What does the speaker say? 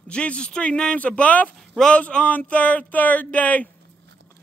Jesus, three names above, rose on third day.